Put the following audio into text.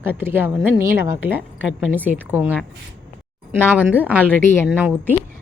கத்திரிக்காய் வந்து நீல வாக்கில் கட் பண்ணி சேர்த்துக்கோங்க. நான் வந்து ஆல்ரெடி எண்ணெய் ஊற்றி